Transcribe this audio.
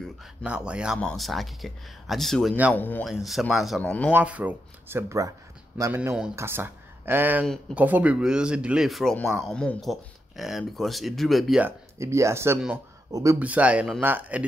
Na wayɛ ama wo saa kɛkɛ. Agye sɛ wanya wo ho nsɛm ansa na ɔno afrɛ wo sɛ bra na me ne wo nkasa. Nkurɔfoɔ bebree nso sɛ Delay frɛ wɔn a, wɔn nkɔ, because ɛduru baabi a ebi asɛm no ɔbɛbusaeɛ no na ɛde.